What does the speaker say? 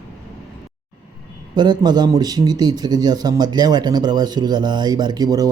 परत माझा मुडशिंगी ते इचलकरंजी असा मधल्या वाट्यानं प्रवास सुरू झाला. आई बारकी बोरं.